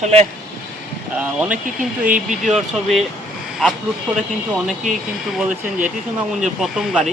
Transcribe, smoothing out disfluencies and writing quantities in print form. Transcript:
আসলে অনেকে কিন্তু এই ভিডিওর ছবি আপলোড করে কিন্তু অনেকেই কিন্তু বলেছেন যে এটি সুনামগঞ্জের প্রথম গাড়ি।